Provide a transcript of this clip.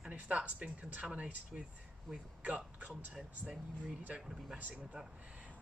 And if that's been contaminated with gut contents, then you really don't want to be messing with that.